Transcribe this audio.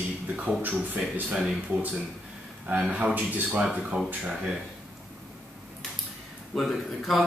The cultural fit is fairly important. How would you describe the culture here? Well, the